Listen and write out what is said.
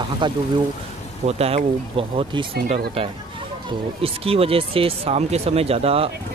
यहाँ का जो व्यू होता है वो बहुत ही सुंदर होता है। तो इसकी वजह से शाम के समय ज़्यादा।